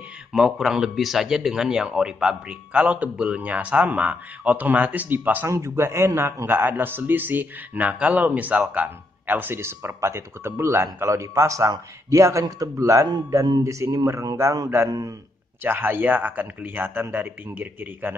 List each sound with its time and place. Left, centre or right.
0.3 s a man's voice: centre; by 5.5 s right
5.5 s a man's voice: right
15.6 s a man's voice: right